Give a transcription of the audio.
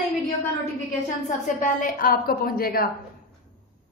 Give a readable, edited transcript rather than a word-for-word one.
Video का notification सबसे पहले आपको पहुंचेगा।